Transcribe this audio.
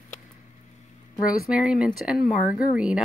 Rosemary, Mint, and Margarita.